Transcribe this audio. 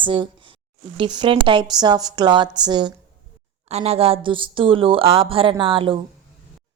Different types of clothes అనగా దుస్తులు, ఆభరణాలు.